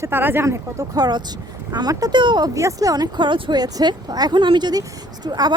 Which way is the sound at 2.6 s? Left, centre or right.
Right.